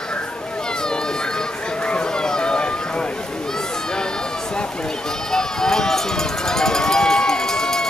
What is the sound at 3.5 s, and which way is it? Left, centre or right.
Run, centre.